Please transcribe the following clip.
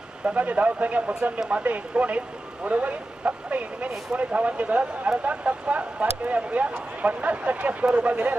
संघाची धावसंख्या मुसंडी माते 19, उर्वरित फक्त इनमेन 19 धावांची गरज. अर्धा टप्पा पार केलेला बघूया. 50% स्कोर उभा केले.